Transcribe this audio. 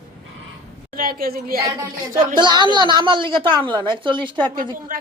টাকা কেজি। তাহলে আনলা না, আমার লিগে তো আনলা না, 41 টাকা কেজি। তোমরা।